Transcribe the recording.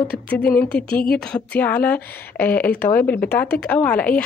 وتبتدي ان انت تيجي تحطيه على التوابل بتاعتك أو على اي.